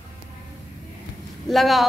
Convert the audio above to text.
लगाओ।